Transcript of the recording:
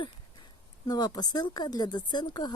Нова посилка для Доценко.